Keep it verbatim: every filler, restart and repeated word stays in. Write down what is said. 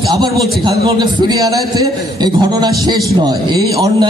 আবার বলছি, খালিদ মহলকে ফিরিয়ে আনাতে এই ঘটনা শেষ নয়। এই অন্যায়।